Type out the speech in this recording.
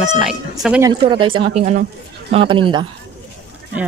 Last night. So, ganyan itsura guys ang aking ano, mga paninda. Ayan.